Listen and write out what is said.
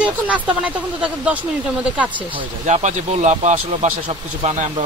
যখন নাস্তা বানাই তখন তো দেখেন 10 মিনিটের মধ্যে কাজ শেষ হয়ে যায়। যে আপা যে বললো, আপা আসলে বাসায় সবকিছু বানায়, আমরা।